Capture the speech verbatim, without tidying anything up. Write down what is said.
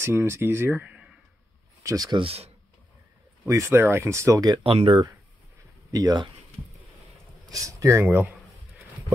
Seems easier, just 'cause at least there I can still get under the, uh, steering wheel.